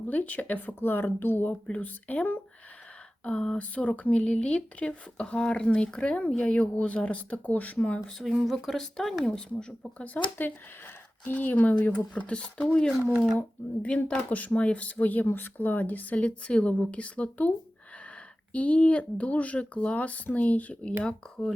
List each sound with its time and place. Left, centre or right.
0.1 s speech: left
3.2 s speech: centre
7.8 s speech: centre
8.2 s speech: centre
8.5 s speech: centre
10.4 s speech: left
13.8 s speech: left
18.5 s speech: left
21.0 s speech: centre